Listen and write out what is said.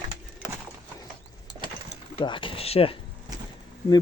Так, ще.